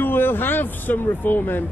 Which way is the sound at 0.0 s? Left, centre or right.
Left.